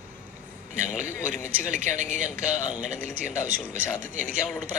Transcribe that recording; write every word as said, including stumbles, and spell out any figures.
ഞങ്ങൾ ഒരുമിച്ച് കളിക്കുകയാണെങ്കിൽ ഞങ്ങൾക്ക് അങ്ങനെ എന്തെങ്കിലും ചെയ്യേണ്ട ആവശ്യമുള്ളൂ. പക്ഷെ അത് എനിക്ക് അവളോട്.